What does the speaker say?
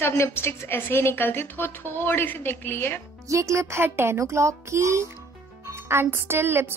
सब लिपस्टिक्स ऐसे ही निकलती, थोड़ी सी निकली है। ये क्लिप है 10 o'clock की and still lips.